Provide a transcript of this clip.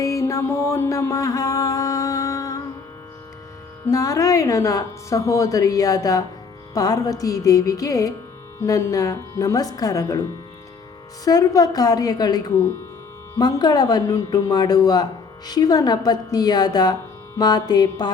ನಮೋ ನಮಃ. ನಾರಾಯಣನ ಸಹೋದರಿಯಾದ ಪಾರ್ವತೀ ದೇವಿಗೆ ನನ್ನ ನಮಸ್ಕಾರಗಳು. ಸರ್ವ ಕಾರ್ಯಗಳಿಗೂ ಮಂಗಳವನ್ನುಂಟು ಮಾಡುವ ಶಿವನ ಪತ್ನಿಯಾದ ಮಾತೆ.